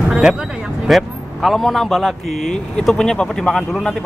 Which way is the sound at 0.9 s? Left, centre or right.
Centre.